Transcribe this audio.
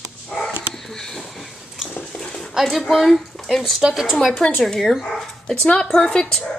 I did one and stuck it to my printer here. It's not perfect.